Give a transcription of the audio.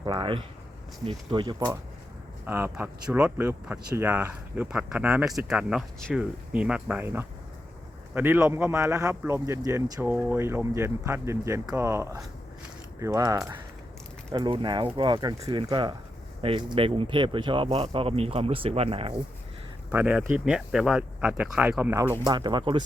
หลาย มีโดยเฉพาะ ผักชูรสหรือผักชยา หรือผักคะน้าเม็กซิกันเนาะชื่อมีมากมายเนาะ ตอนนี้ลมก็มาแล้วครับ ลมเย็นๆโชย ลมเย็นพัดเย็นๆก็ ถือว่า ฤดูหนาวก็กลางคืนก็ ในกรุงเทพโดยเฉพาะก็มีความรู้สึกว่าหนาว ภายในอาทิตย์นี้แต่ว่าอาจจะคลายความหนาวลงบ้าง แต่ว่าก็รู้